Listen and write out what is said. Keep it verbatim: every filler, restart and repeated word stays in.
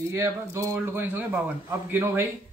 ये अब दो ओल्ड कॉइन्स हो गए बावन। अब गिनो भाई।